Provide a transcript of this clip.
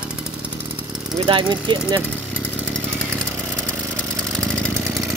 Nguyên đai nguyên kiện nha.